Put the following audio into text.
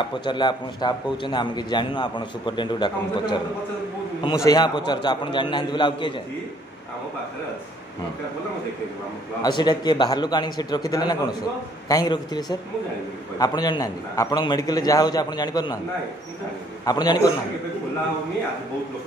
ପଚାରିଲେ ଆପଣ ଷ୍ଟାଫ୍ କହୁଛନ୍ତି ଆମେ କିଛି ଜାଣିନୁ, ଆପଣ ସୁପରିଟେଣ୍ଡେଣ୍ଟକୁ ଡାକନ୍ତୁ ପଚାରନ୍ତୁ। ମୁଁ ସେଇଆ ପଚାରୁଛି, ଆପଣ ଜାଣିନାହାନ୍ତି ବୋଲେ ଆଉ କିଏ ଜାଣେ? ଆମ ପାଖରେ ଅଛି, ଦରକାର ପଡ଼ିଲେ ମୁଁ ଦେଖେଇଦେବୁ ଆମ। ଆଉ ସେଇଟା କିଏ ବାହାର ଲୋକ ଆଣିକି ସେଠି ରଖିଥିଲେ ନା କ'ଣ ସାର୍? କାହିଁକି ରଖିଥିବେ ସାର୍? ମୁଁ ଜାଣିନି। ଆପଣ ଜାଣିନାହାନ୍ତି? ଆପଣଙ୍କ ମେଡ଼ିକାଲରେ ଯାହା ହେଉଛି ଆପଣ ଜାଣିପାରୁନାହାନ୍ତି? ନାଇଁ, ମୁଁ ଜାଣିନି। ଆପଣ ଜାଣିପାରୁନାହାନ୍ତି? କେବେ ଖୋଲା ହଉନି, ଆଜି ବହୁତ ଲୋକ।